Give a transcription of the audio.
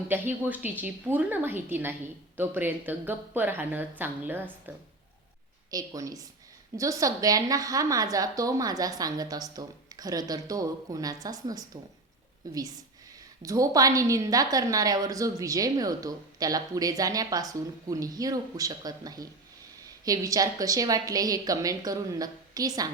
कोणत्याही गोष्टीची पूर्ण माहिती नाही तोपर्यंत गप्प राहणं चांगलं असतं. 19. जो सगळ्यांना हा माझा तो माझा सांगत असतो, खरं तर तो कोणाचाच नसतो. 20. झोप आणि निंदा करणाऱ्यावर जो विजय मिळवतो त्याला पुढे जाण्यापासून कुणीही रोखू शकत नाही. हे विचार कसे वाटले हे कमेंट करून नक्की सांगा.